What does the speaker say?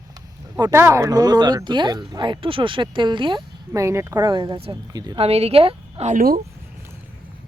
ওটা আর নুন হলুদ দিয়ে আর একটু সর্ষের তেল দিয়ে ম্যারিনেট করা হয়ে গেছে। আমি এদিকে আলু।